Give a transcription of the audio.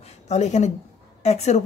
তাহলে এখানে এক্সের উপর।